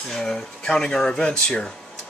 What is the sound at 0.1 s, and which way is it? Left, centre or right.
Speech, centre.